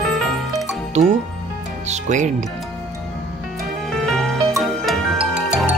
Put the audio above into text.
2 squared.